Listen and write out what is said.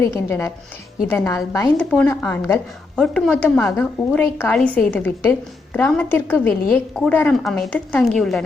வருகின்றனர். இதனால் பயந்து போன ஆண்கள் ஒட்டுமொத்தமாக ஊரை காலி செய்துவிட்டு கிராமத்திற்கு வெளியே கூடாரம் அமைத்து தங்கியுள்ளனர்.